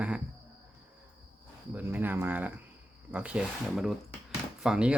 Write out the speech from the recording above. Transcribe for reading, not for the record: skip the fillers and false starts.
นะฮะ เบิ้ลไม่น่ามาละ โอเค เดี๋ยวมาดู ฝั่งนี้